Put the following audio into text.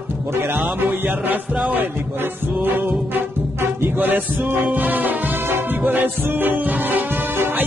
Porque era muy arrastrado el hijo de su, hijo de su, hijo de su.